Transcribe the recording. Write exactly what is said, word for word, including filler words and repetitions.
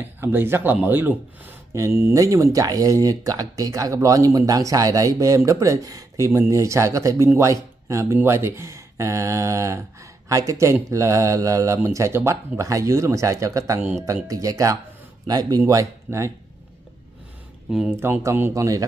Âm ly rất là mới luôn. Nếu như mình chạy cả kể cả cặp loa như mình đang xài đấy bê em vê đây thì mình xài có thể pin quay, à, pin quay thì à, hai cái trên là, là là mình xài cho bass và hai dưới là mình xài cho cái tầng tầng dải cao. Đấy, pin quay đấy. Ừ, con con con này rất.